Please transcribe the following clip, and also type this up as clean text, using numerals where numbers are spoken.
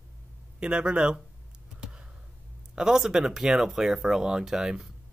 You never know. I've also been a piano player for a long time.